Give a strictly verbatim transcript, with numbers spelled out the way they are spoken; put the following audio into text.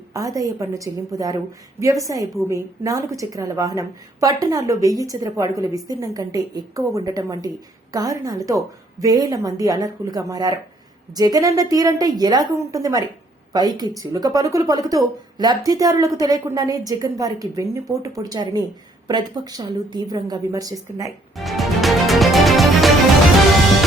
ఆదాయ పన్ను చెల్లింపుదారు, వ్యవసాయ భూమి, నాలుగు చక్రాల వాహనం, పట్టణాల్లో వెయ్యి చదరపు అడుగుల విస్తీర్ణం కంటే ఎక్కువ ఉండటం వంటి కారణాలతో వేల మంది అనర్హులుగా మారారు. జగనన్న తీరంటే ఎలాగూ ఉంటుంది మరి? పైకి చిలుక పలుకులు పలుకుతూ లబ్ధిదారులకు తెలియకుండానే జగన్ వారికి వెన్నుపోటు పొడిచారని ప్రతిపక్షాలు తీవ్రంగా విమర్శిస్తున్నాయి.